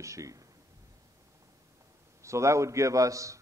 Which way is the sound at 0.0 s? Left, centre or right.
Right.